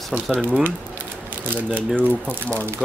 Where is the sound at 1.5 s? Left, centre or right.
Right.